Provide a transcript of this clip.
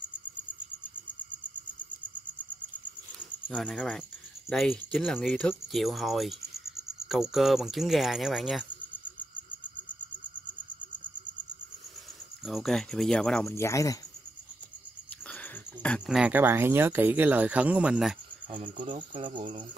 Rồi nè các bạn, đây chính là nghi thức triệu hồi cầu cơ bằng trứng gà nha các bạn nha. Rồi, ok, thì bây giờ bắt đầu mình giái đây. Nè các bạn hãy nhớ kỹ cái lời khấn của mình nè. Rồi mình có đốt cái lá bùa luôn.